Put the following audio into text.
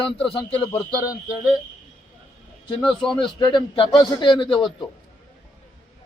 ಲಕ್ಷಾಂತರ ಸಂಖ್ಯೆಯಲ್ಲಿ ಬರ್ತಾರೆ ಅಂತೇಳಿ ಚಿನ್ನಸ್ವಾಮಿ ಸ್ಟೇಡಿಯಂ ಕೆಪಾಸಿಟಿ ಏನಿದೆ ಇವತ್ತು.